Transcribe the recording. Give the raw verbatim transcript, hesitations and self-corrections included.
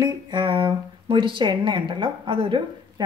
മൊരിച്ച എണ്ണയുണ്ടല്ലോ, അതൊരു